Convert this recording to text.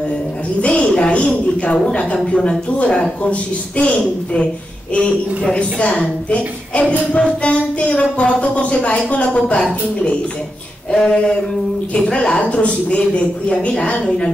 Rivela, indica una campionatura consistente e interessante. È più importante il rapporto semmai con la pop art inglese, che tra l'altro si vede qui a Milano in